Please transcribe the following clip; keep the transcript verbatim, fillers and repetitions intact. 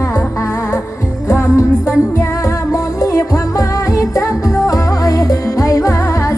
คำสัญญาบ่มีความหมายจักหน่อยให้ว่า